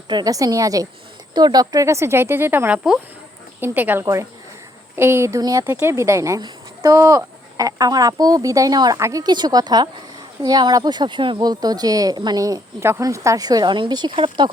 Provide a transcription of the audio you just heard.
ডক্টরের কাছে নিয়ে যাই। তো ডক্টরের কাছে যাইতে যেতে আমার আপু ইন্তেকাল করে, এই দুনিয়া থেকে বিদায় নেয়। তো আমার আপু বিদায় নেওয়ার আগে কিছু কথা যে আমার আপু সবসময় বলতো যে মানে যখন তার শরীর অনেক বেশি খারাপ তখন।